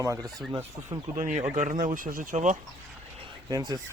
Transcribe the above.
Agresywne w stosunku do niej ogarnęły się życiowo, więc jest.